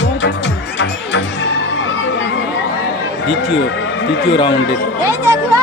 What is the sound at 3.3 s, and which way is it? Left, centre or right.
Music, left.